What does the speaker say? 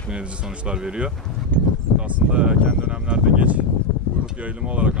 Tatmin edici sonuçlar veriyor. Aslında erken dönemlerde geç kuyruk yayılımı olarak